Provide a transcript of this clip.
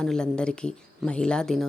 మహిళా దినోత్సవం.